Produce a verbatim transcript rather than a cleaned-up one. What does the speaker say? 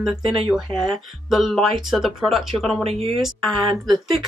The thinner your hair, the lighter the product you're going to want to use, and the thicker